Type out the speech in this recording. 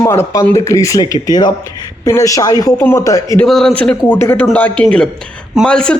പന്ത് ക്രീസിലേക്ക് എത്തിയത്. പിന്നെ ഷായ് ഹോപ്പുമൊത്ത് 20 റൺസിന്റെ കൂട്ടുകെട്ടുണ്ടാക്കിയെങ്കിലും മത്സരത്തിൽ.